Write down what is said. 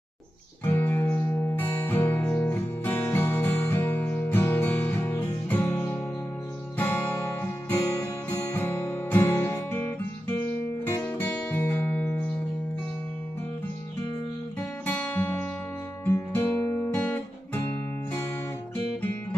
(no speech)